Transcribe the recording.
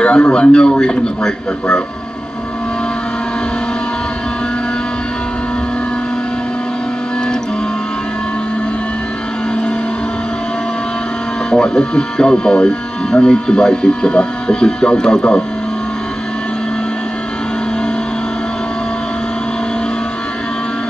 There was no reason to brake there, bro. Alright, let's just go, guys. No need to race each other. Let's just go, go, go.